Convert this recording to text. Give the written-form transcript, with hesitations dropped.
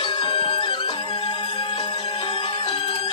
(no speech)